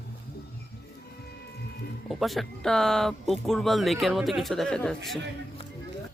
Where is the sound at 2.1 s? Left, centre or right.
Centre.